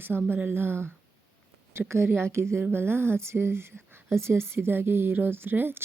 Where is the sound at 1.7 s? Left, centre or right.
Right.